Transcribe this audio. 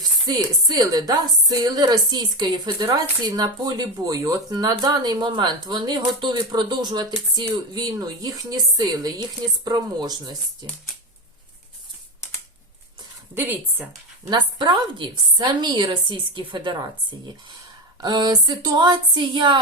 Всі сили, да, сили Російської Федерації на полі бою. От на даний момент вони готові продовжувати цю війну, їхні сили, їхні спроможності. Дивіться, насправді в самій Російській Федерації ситуація.